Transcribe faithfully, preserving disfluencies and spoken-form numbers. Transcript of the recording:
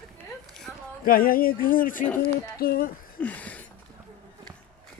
Kayayı kırçı tuttu.